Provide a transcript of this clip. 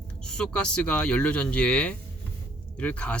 수소가스가 연료전지를